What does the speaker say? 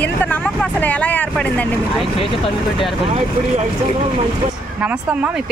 ఇంత నమ్మకం అసలు ఎలా ఏర్పడిందండి మీకు? ఆయన చేసే పనులు బట్టి ఏర్పడింది. నమస్తే అమ్మా, మీ